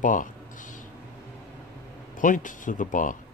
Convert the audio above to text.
Box. Point to the box.